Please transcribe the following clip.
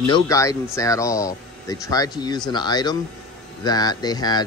No guidance at all. They tried to use an item that they had.